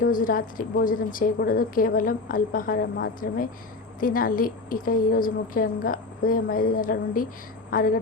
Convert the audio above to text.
రోజు రాత్రి భోజనం చేయకూడదు. కేవలం అల్పాహారం మాత్రమే తినాలి. ఇక ఈరోజు ముఖ్యంగా ఉదయం 5 గంటల నుండి 6 గంటల.